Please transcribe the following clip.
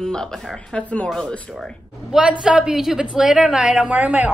In love with her. That's the moral of the story. What's up, YouTube? It's late at night. I'm wearing my